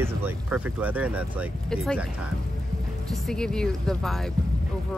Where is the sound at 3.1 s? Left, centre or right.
Centre.